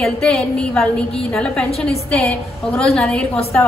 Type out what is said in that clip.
వెళ్తే వాళ్ళు నీకు ఈ నెల పెన్షన్ ఇస్తే ఒక రోజు నా దగ్గరికి వస్తావా?